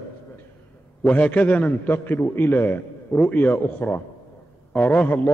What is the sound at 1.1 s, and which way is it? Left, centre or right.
A man's voice, left.